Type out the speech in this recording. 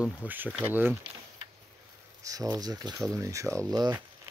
Hoşça kalın. Sağlıcakla kalın inşallah.